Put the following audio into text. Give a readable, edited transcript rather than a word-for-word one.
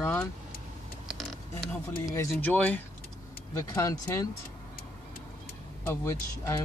On, and hopefully you guys enjoy the content of which I